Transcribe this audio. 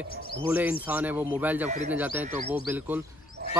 भोले इंसान हैं वो मोबाइल जब ख़रीदने जाते हैं तो वो बिल्कुल।